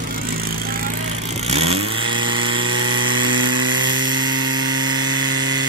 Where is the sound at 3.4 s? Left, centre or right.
Centre.